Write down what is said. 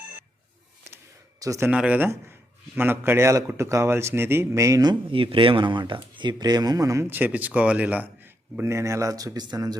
చూస్తున్నారు కదా, మనకు కడియాల కుట్టు కావాల్సినది మెయిన్ ఈ ఫ్రేమ్ అనమాట. ఈ ఫ్రేము మనం చేపించుకోవాలి ఇలా. ఇప్పుడు నేను ఎలా చూపిస్తానో.